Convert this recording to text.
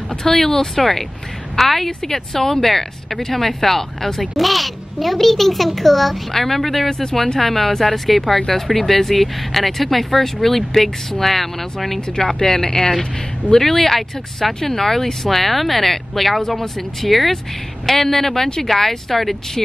I'll tell you a little story. I used to get so embarrassed every time I fell. I was like, man, nobody thinks I'm cool. I remember there was this one time I was at a skate park that was pretty busy, and I took my first really big slam when I was learning to drop in, and literally I took such a gnarly slam and I was almost in tears, and then a bunch of guys started cheering.